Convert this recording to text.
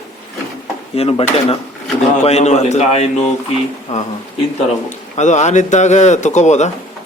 ಏನು ಬಟ್ಟೆನಾ ಇದು? Coin? Coin, key. ಹಾಂ ಹಾಂ ಇಂಥರವು. ಅದು ಆನ್ ಇದ್ದಾಗ ತಗೋಬೋದಾ?